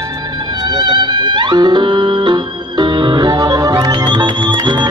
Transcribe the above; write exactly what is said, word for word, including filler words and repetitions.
Voy a caminar un poquito para allá.